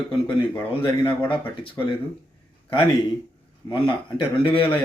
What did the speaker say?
కొన్ని కొన్ని గొడవలు జరిగినా కూడా పట్టించుకోలేదు. కానీ మొన్న అంటే 2000.